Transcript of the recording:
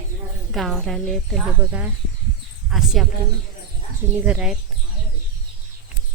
गावाला आले. तर हे बघा, अशी आपली जुनी घरं आहेत.